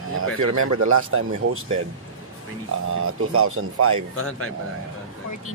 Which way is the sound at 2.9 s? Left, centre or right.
Right.